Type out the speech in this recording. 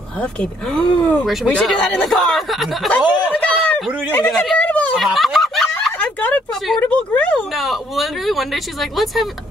Love KB. Where should we go? We should do that in the car. Let's do it in the car. What do we do? In the convertible. A hot plate? I've got a portable grill. No, literally one day she's like, let's have